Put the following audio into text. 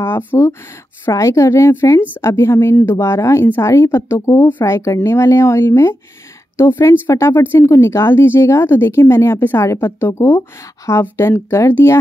Half fry कर रहे हैं फ्रेंड्स। अभी हम दोबारा इन सारे ही पत्तों को फ्राई करने वाले हैं ऑयल में। तो फ्रेंड्स फटाफट से इनको निकाल दीजिएगा। तो देखिए मैंने यहाँ पे सारे पत्तों को हाफ डन कर दिया।